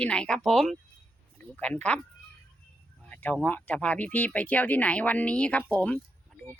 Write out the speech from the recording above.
ที่ไหนครับผม มาดูกันครับ ว่าเจ้าเงาะจะพาพี่ๆไปเที่ยวที่ไหนวันนี้ครับผมมาดู